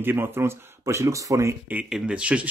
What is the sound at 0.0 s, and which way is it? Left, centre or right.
Speech, right.